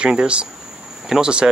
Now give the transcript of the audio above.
This. You can also set